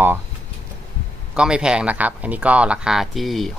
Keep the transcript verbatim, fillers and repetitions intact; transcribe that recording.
ก็ไม่แพงนะครับ อันนี้ก็ราคาที่